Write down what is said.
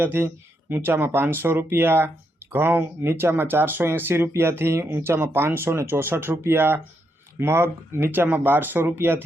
ઊંચામાં 500 રૂપિયા. ઘઉં નીચામાં 480 રૂપિયાથી ઊંચામાં 564 રૂપિયા. મગ નીચામાં 1200 રૂપિયાથી.